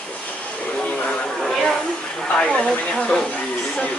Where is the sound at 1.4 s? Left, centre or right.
Centre.